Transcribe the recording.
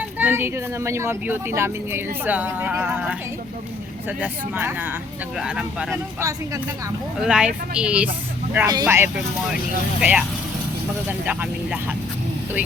Nandito na naman yung mga beauty namin ngayon sa Dasma na nagrarampa-rampa. Life is rampa every morning. Kaya magaganda kaming lahat. Tuwing